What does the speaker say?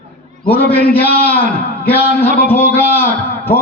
ગુરુ બિન જ્ઞાન, જ્ઞાન સબ ફોગટ.